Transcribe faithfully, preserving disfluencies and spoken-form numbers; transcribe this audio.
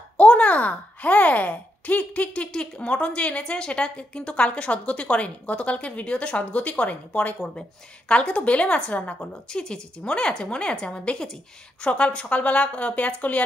ও না, হ্যাঁ ঠিক ঠিক ঠিক ঠিক, মটন যে এনেছে সেটা কিন্তু কালকে সদ্গতি করেনি, গতকালকের ভিডিওতে সদ্গতি করেনি, পরে করবে। কালকে তো বেলে মাছ রান্না করলো, ছি ছি ছি ছি, মনে আছে মনে আছে আমার, দেখেছি। সকাল সকালবেলা পেঁয়াজকলি।